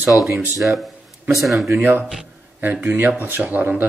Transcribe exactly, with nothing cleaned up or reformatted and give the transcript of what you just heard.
Misal deyim sizə, məsələn, dünya, yəni dünya padşahlarında.